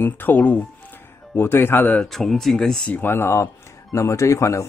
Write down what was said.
透露我对它的崇敬跟喜欢了啊。那么这一款呢，